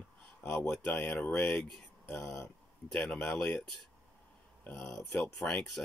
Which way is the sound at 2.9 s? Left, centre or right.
Centre.